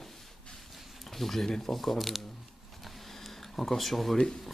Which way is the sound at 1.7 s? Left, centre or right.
Centre.